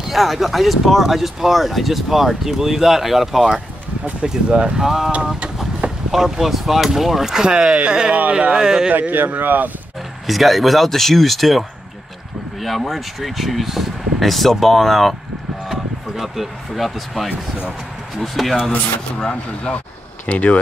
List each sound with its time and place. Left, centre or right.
0.1 s speech: centre
4.3 s speech: right
4.8 s speech: centre
5.8 s boat: right
6.1 s speech: centre; by 8.5 s right
8.5 s speech: centre
9.4 s speech: right
10.2 s speech: centre
15.7 s a sound: centre
18.2 s speech: centre
19.1 s speech: left